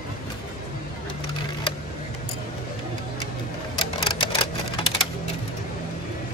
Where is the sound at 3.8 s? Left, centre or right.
Centre.